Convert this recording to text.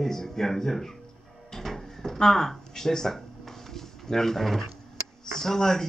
Эти пьяный держишь. А. Читается так. Наверное, так. Соловьи.